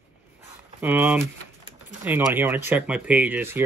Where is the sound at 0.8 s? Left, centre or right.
Centre.